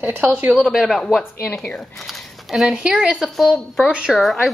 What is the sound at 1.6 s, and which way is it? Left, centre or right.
Speech, centre.